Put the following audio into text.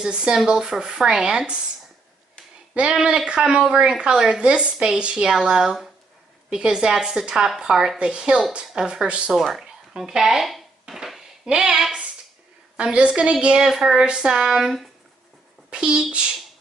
A symbol for France. Then I'm going to come over and color this space yellow because that's the top part, the hilt of her sword. Okay? Next, I'm just going to give her some peach.